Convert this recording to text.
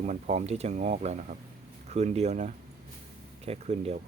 มันพร้อมที่จะงอกแล้วนะครับ คืนเดียวนะ แค่คืนเดียว